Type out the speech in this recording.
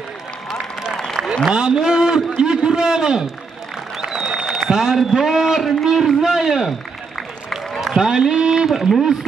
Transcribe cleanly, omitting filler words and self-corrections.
Ma'mur Ikromov, Sardor Mirzayev, Salim.